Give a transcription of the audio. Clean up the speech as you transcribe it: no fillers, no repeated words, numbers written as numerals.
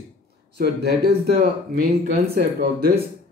So that is the main concept of this.